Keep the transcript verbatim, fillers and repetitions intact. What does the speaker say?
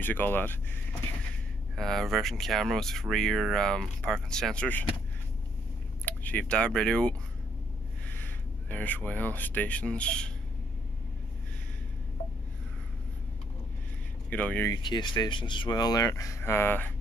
Music, all that. Uh, reversing camera with rear um, parking sensors. So you have D A B radio there as well, stations. You get all your U K stations as well there. Uh,